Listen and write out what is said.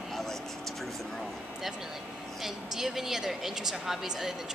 I like to prove them wrong. Definitely. And do you have any other interests or hobbies other than